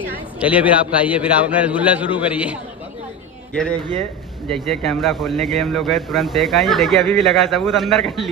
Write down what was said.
चलिए फिर आप खाइए, फिर आप अपना रसगुल्ला शुरू करिए। ये देखिए जैसे कैमरा खोलने के लिए हम लोग गए तुरंत एक आई, देखिए अभी भी लगा सबूत अंदर कर लिया।